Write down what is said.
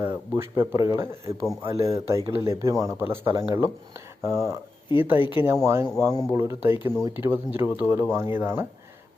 Bush പെപ്പറുകൾ ഇപ്പം അതിൽ തൈകൾ ലഭ്യമാണ് പല സ്ഥലങ്ങളിലും. ഈ തൈക്ക് ഞാൻ വാങ്ങുമ്പോൾ ഒരു തൈക്ക് 125 രൂപ പോലെ വാങ്ങിയതാണ്.